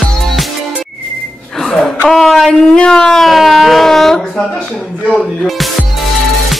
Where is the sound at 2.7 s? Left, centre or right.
Centre.